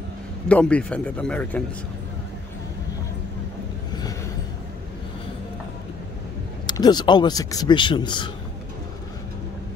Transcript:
Don't be offended, Americans. There's always exhibitions.